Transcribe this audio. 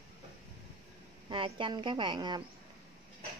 Chanh các bạn.